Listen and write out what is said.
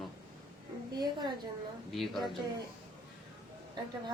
বিয়ে করার জন্য। বিয়ে করার জন্য। একটা।